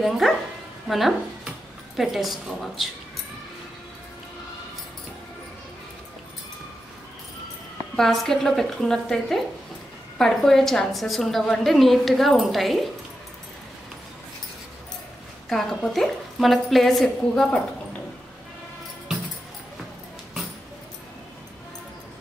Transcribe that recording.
విధంగా మనం పెట్టేసుకోవచ్చు. బాస్కెట్లో పెట్టుకున్నట్టయితే పడిపోయే ఛాన్సెస్ ఉండవండి, నీట్గా ఉంటాయి. కాకపోతే మనకు ప్లేస్ ఎక్కువగా పట్టుకుంటుంది.